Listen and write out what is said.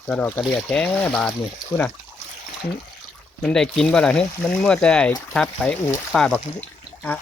กระดอกกระเดียแท้บาทนี่พูดนะ มันได้กินบ่ล่ะเฮ้ยมันมัวแต่ไอ้ทับไปอูป้าบัก อะ